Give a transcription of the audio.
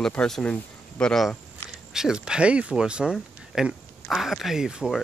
Person, but shit is paid for, son, and I paid for it.